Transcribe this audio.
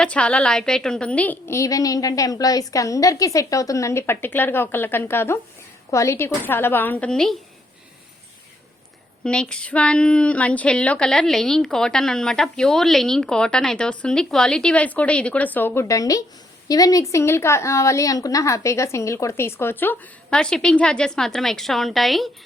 చాలా light weight ఉంటుంది. Even ఏంటంటే ఎంప్లాయీస్కి అందరికీ సెట్ అవుతుందండి, పర్టికులర్గా ఒకళ్ళకని కాదు. క్వాలిటీ కూడా చాలా బాగుంటుంది. నెక్స్ట్ వన్ మంచి yellow colour linen cotton అనమాట. Pure linen cotton అయితే వస్తుంది. క్వాలిటీ వైజ్ కూడా ఇది కూడా సో గుడ్ అండి. ఈవెన్ మీకు సింగిల్ కావాలి అనుకున్న హ్యాపీగా సింగిల్ కూడా తీసుకోవచ్చు. మరి షిప్పింగ్ ఛార్జెస్ మాత్రం ఎక్స్ట్రా ఉంటాయి.